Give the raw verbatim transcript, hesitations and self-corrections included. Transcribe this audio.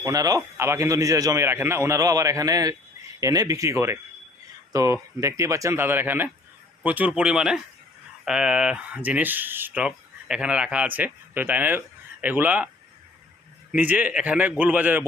ওনারাও আবার কিন্তু নিজে জমিয়ে রাখেন না, ওনারাও আবার এখানে এনে বিক্রি করে। তো দেখতেই পাচ্ছেন দাদার এখানে প্রচুর পরিমাণে আহ, জিনিস স্টক এখানে রাখা আছে। তো তাই এগুলা নিজে এখানে গোলবাজারে।